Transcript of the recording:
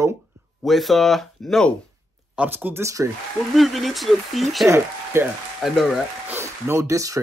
With no optical disc tray. We're moving into the future. Yeah, I know, right? No disc tray.